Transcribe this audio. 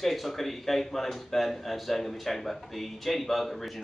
Skates.co.uk, my name is Ben, and today I'm going to be chatting about the JD Bug Original.